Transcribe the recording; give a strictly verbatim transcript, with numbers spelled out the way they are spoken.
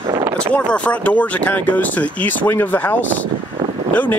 That's one of our front doors. It kind of goes to the east wing of the house. No